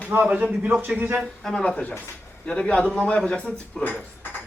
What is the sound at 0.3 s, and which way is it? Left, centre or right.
Speech, right.